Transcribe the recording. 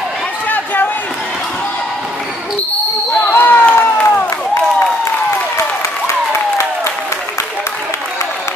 Nice job, Joey.